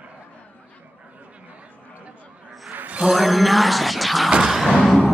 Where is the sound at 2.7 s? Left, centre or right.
Right.